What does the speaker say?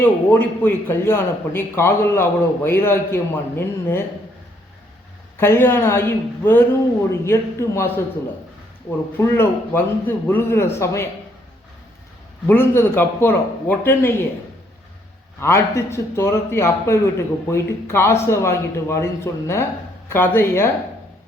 ஓடி போய் கல்யாணம் பண்ணி காதலில் அவ்வளோ வைராக்கியமாக நின்று கல்யாணம் ஆகி வெறும் ஒரு 8 மாதத்தில் ஒரு புள்ள வந்து விழுகிற சமயம், விழுந்ததுக்கு அப்புறம் உடனேயே அடித்து துரத்தி அப்பா வீட்டுக்கு போயிட்டு காசை வாங்கிட்டு வாடின்னு சொன்ன கதையை.